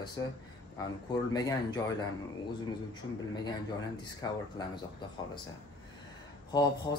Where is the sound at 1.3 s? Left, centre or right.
Centre.